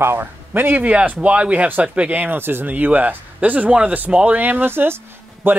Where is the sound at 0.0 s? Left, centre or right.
Right.